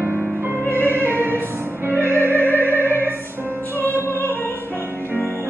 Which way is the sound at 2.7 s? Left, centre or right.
Left.